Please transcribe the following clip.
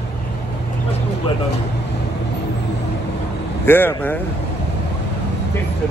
Yeah, man.